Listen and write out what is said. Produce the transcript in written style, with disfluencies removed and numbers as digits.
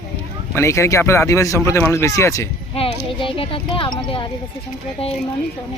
মানে এখানে কি আপনার আদিবাসী সম্প্রদায়ের মানুষ বেশি আছে? হ্যাঁ, এই জায়গাটাতে আমাদের আদিবাসী সম্প্রদায়ের মানুষ অনেক।